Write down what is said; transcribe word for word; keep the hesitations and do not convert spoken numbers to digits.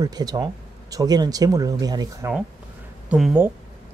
패죠. 조개는 재물을 의미하니까요. 눈목,